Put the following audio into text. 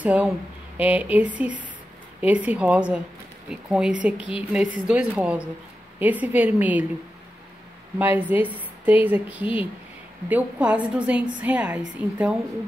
Esse rosa com esse aqui, nesses dois rosa, esse vermelho, mais esses três aqui, deu quase R$ 200. Então, o